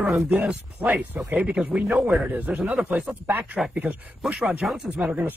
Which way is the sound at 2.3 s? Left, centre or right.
Right.